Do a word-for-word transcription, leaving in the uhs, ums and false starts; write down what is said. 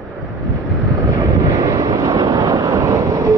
(no speech)